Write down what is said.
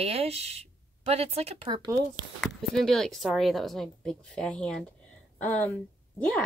Grayish, but it's like a purple with maybe like, sorry, that was my big fat hand. Yeah.